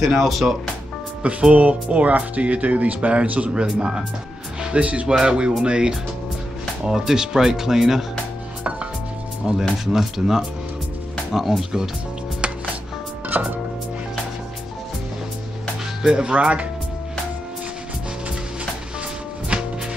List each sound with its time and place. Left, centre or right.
0.0 s speech: centre
1.5 s speech: right
3.5 s speech: right
9.5 s speech: right
9.9 s speech: centre
13.3 s music: right
16.0 s speech: centre
16.3 s speech: right
19.5 s music: right